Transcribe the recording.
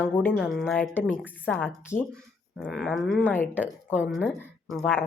കൂടി നന്നായിട്ട് മിക്സാക്കി നന്നായിട്ട് ഒന്ന്.